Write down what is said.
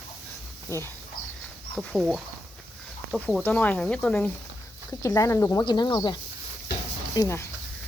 นี่ ตัวผู้ ตัวผู้ตัวน้อยค่ะ มีตัวหนึ่ง คือกินได้นั่นลูก มากินทั้งนอกเพีย นี่ค่ะ